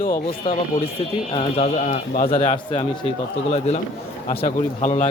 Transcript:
অবস্থা বা পরিস্থিতি যা যা বাজারে আসছে আমি সেই তথ্যগুলো দিলাম। আশা করি ভালো লাগবে।